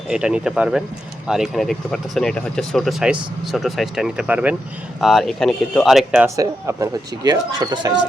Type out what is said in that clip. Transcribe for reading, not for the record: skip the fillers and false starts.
এটা নিতে পারবেন। আর এখানে দেখতে পারতেছেন এটা হচ্ছে ছোট সাইজ, ছোট সাইজটা নিতে পারবেন। আর এখানে কিন্তু আরেকটা আছে আপনার হচ্ছে গিয়ে ছোট সাইজ।